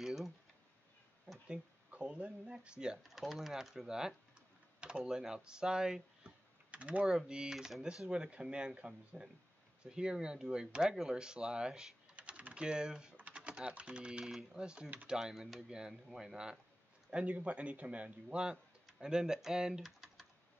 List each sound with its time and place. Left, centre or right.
0.0 s a sound: centre
1.5 s speech: right
3.0 s speech: centre
6.7 s typing: right
7.1 s speech: centre
8.1 s speech: right
12.2 s typing: right
13.1 s typing: right
14.2 s speech: centre
14.6 s speech: centre
17.1 s speech: right
18.9 s speech: centre